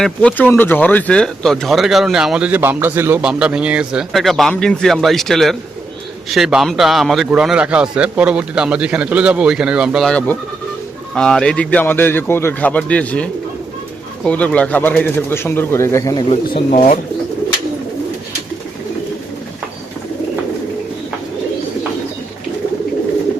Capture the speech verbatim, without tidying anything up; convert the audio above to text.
প্রচন্ড ঝড় হয়েছে, তো ঝড়ের কারণে আমাদের যে বামটা ছিল বামটা ভেঙে গেছে। একটা বাম কিনছি আমরা স্টিলের, সেই বামটা আমাদের গোডাউনে রাখা আছে। পরবর্তীতে আমরা যেখানে চলে যাব ওইখানে ওই বামটা লাগাবো। আর এই দিক দিয়ে আমাদের যে কবুতর খাবার দিয়েছি, কবুতরগুলো খাবার খাইতেছে কত সুন্দর করে। দেখেন এগুলো কিছু নর।